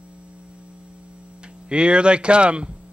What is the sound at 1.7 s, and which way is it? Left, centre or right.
Speech, right.